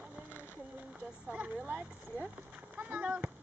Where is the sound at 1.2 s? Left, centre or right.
Centre.